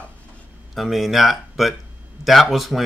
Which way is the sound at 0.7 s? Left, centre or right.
Centre.